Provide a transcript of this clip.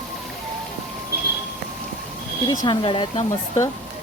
किती छान गाड्या आहेत ना, मस्त.